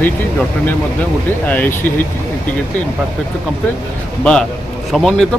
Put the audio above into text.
ହେଇଛି। ଜଟଣୀରେ ମଧ୍ୟ ଗୋଟିଏ IIC ହେଇଛି, integrated infrastructure complex ବା ସମନ୍ୱିତ।